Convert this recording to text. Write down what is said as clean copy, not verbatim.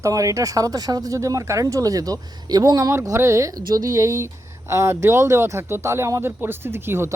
তো আমার এটা সারাতে সারাতে যদি আমার কারেন্ট চলে যেত এবং আমার ঘরে যদি এই দেওয়াল দেওয়া থাকতো, তাহলে আমাদের পরিস্থিতি কী হতো?